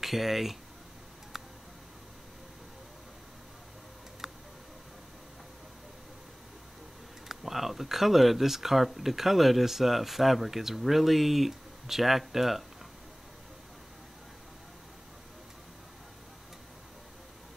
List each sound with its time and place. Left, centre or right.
0.0 s speech: centre
1.3 s a sound: centre
4.2 s tick: centre
7.2 s speech: centre